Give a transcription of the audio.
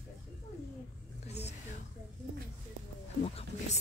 글쎄요. 한번 가보겠습니다.